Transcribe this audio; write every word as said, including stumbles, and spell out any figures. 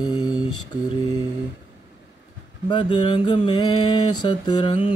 इश्क रे। बदरंग में सतरंग।